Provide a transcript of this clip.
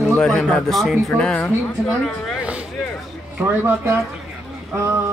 We'll let him have the scene for now. Tonight. Sorry about that.